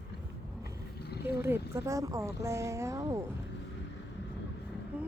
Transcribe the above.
ทิวลิปก็เริ่มออกแล้ว